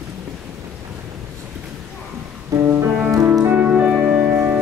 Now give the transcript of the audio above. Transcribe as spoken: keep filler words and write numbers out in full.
(no speech)